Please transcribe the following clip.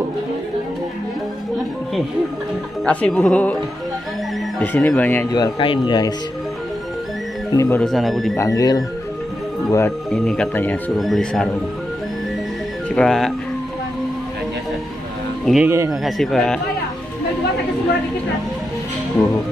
Kasih, Bu. Di sini banyak jual kain, guys. Ini barusan aku dipanggil buat ini, katanya suruh beli sarung. Si Pak. Nggih, makasih, Pak.